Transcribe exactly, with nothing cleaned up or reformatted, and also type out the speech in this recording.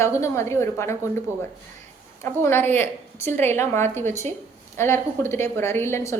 தகுந்த மாதிரி ஒரு பணம் கொண்டு போவார். அப்போது நிறைய சில்லறையெல்லாம் மாற்றி வச்சு எல்லாருக்கும் கொடுத்துட்டே போகிறாரு. இல்லைன்னு சொல்ல.